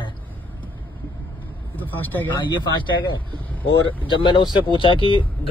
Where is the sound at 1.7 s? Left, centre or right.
Left.